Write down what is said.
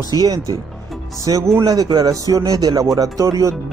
Siguiente. Según las declaraciones del laboratorio